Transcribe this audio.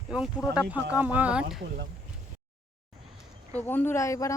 এবং পুরোটা ফাঁকা মাঠ। তো বন্ধুরা, এবার।